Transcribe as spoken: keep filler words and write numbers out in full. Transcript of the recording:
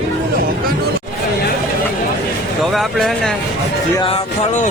તો હવે આપણે હે ને જે આ અખાડો.